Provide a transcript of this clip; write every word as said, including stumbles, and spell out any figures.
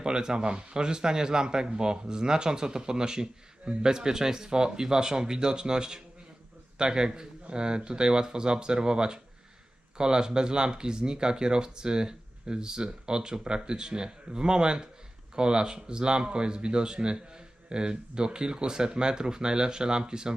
Polecam Wam korzystanie z lampek, bo znacząco to podnosi bezpieczeństwo i Waszą widoczność. Tak jak tutaj łatwo zaobserwować, kolarz bez lampki znika kierowcy z oczu praktycznie w moment. Kolarz z lampką jest widoczny do kilkuset metrów. Najlepsze lampki są